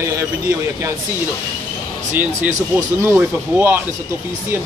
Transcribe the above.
Every day where you can see, you know. See, so you're supposed to know if you walk this to the same.